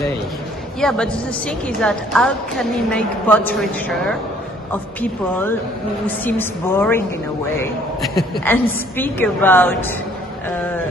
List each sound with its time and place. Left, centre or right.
0.7 s a woman's voice: centre